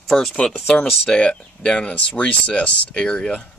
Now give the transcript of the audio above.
First put the thermostat down in this recessed area.